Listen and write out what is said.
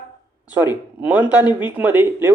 Sorry, month आणि वीकमध्ये level.